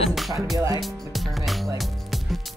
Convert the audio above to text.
And trying to be like the Kermit, like.